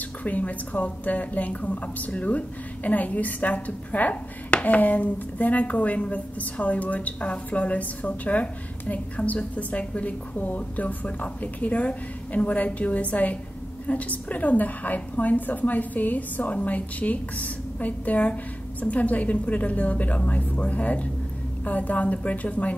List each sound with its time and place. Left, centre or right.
0.2 s a woman's voice: left